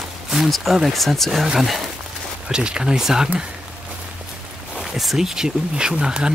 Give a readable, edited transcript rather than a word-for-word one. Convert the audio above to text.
Um uns Urbexern zu ärgern. Leute, ich kann euch sagen, es riecht hier irgendwie schon nach